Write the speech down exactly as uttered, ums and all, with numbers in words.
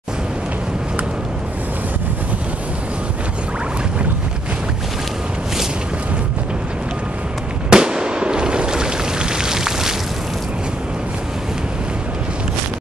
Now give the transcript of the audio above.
(no speech)